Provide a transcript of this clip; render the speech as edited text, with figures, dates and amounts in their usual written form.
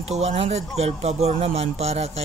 To 112 pabor naman para kay